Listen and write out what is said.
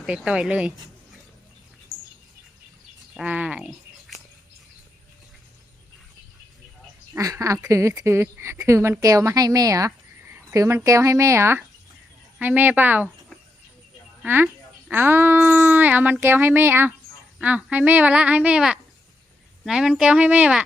ไปต่อยเลย ไป อ่ะเอาถือมันแก้วมาให้แม่เหรอ ถือมันแก้วให้แม่เหรอ ให้แม่เปล่า ฮะเอามันแก้วให้แม่เอาให้แม่วะละให้แม่วะ ไหนมันแก้วให้แม่วะ